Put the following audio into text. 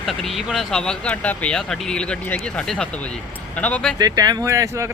تقریباً سوا کو گھنٹہ پیا۔ ساڈی ریل گڈی ہیگی 7:30 وجے، ہنا بابے؟ تے ٹائم ہویا اس وقت۔